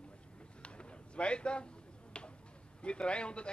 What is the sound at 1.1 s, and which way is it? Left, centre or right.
Speech, left.